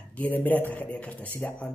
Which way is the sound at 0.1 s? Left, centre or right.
Left.